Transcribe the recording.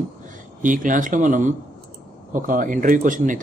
ఈ క్లాస్లో మనం ఒక ఇంటర్వ్యూ క్వశ్చన్ అయితే